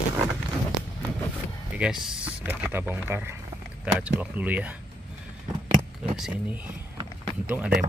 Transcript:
Oke guys, sudah kita bongkar. Kita colok dulu ya ke sini. Untung ada yang